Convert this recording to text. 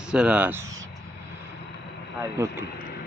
સરસ, ઓકે.